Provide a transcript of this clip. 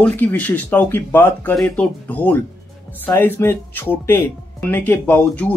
ढोल की विशेषताओं की बात करें तो ढोल साइज में छोटे होने के बावजूद।